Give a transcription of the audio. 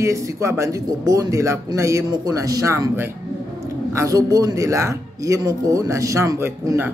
Ye sikoyo abandi kobondela kuna ye moko na chambre, azobondela ye moko na chambre kuna.